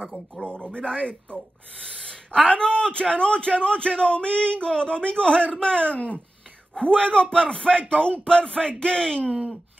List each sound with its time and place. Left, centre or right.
0.4 s a man's voice: left